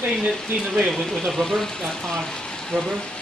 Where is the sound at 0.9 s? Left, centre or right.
Centre.